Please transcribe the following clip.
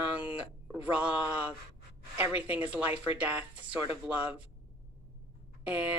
Raw, everything is life or death sort of love. And